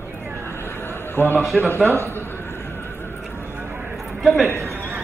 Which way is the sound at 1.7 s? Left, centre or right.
Left.